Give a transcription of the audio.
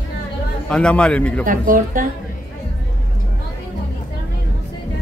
Anda mal el micrófono. Está corta.